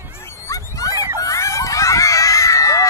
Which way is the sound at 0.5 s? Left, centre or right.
Left.